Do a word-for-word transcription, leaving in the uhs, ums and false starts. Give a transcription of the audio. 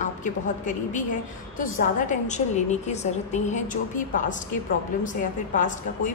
आपके बहुत करीबी है, तो ज़्यादा टेंशन लेने की ज़रूरत नहीं है। जो भी पास्ट के प्रॉब्लम्स है या फिर पास्ट का कोई।